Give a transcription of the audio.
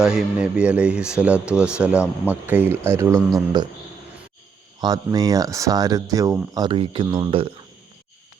ഇബ്രാഹിം നബി അലൈഹിസ്സലാത്തു വസ്സലാം മക്കയിൽ അരുളുന്നുണ്ട്. ആത്മീയ സാരഥ്യവും അറിയിക്കുന്നുണ്ട്.